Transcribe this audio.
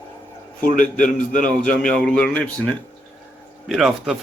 Furretlerimizden alacağım yavruların hepsini bir hafta.